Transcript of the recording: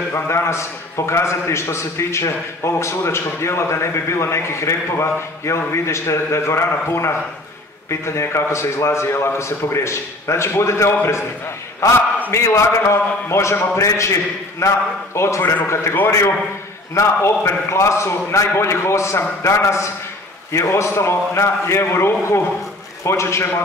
Vam danas pokazati što se tiče ovog sudačkog dijela, da ne bi bilo nekih repova, jel vidite da je dvorana puna, pitanje je kako se izlazi, jel ako se pogriješi. Znači, budite oprezni. A mi lagano možemo preći na otvorenu kategoriju, na open klasu, najboljih 8 danas je ostalo na lijevu ruku. Počet ćemo.